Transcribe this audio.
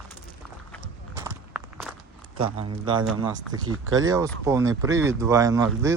Так, далі у нас такий Колеос, повний привід, 2.0.